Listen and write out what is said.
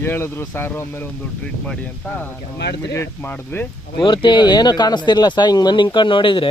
ಹೇಳಿದ್ರು ಸಾರು, ಆಮೇಲೆ ಒಂದು ಟ್ರೀಟ್ ಮಾಡಿ ಅಂತ ಇಮಿಡಿಯೇಟ್ ಮಾಡಿದ್ವಿ. ಪೂರ್ತಿ ಏನು ಕಾಣಿಸ್ತಿರ್ಲಿಲ್ಲ ಸರ್, ಹಿಂಗ್ ಮಣ್ಣು ಹಿಂಗ್ಕೊಂಡು ನೋಡಿದ್ರೆ.